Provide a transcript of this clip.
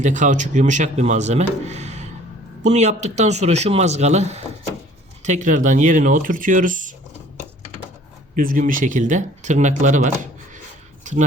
Kauçuk yumuşak bir malzeme. Bunu yaptıktan sonra şu mazgalı tekrardan yerine oturtuyoruz. Düzgün bir şekilde tırnakları var.